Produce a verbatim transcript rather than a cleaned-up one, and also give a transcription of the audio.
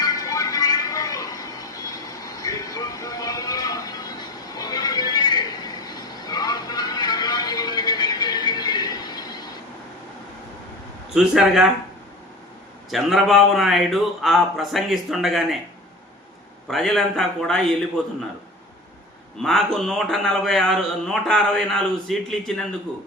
చూశారుగా, చంద్రబాబు నాయుడు ఆ ప్రసంగిస్తుండగానే ప్రజలంతా కూడా వెళ్ళిపోతున్నారు. మాకు నూట నలభై ఆరు నూట అరవై నాలుగు సీట్లు ఇచ్చినందుకు.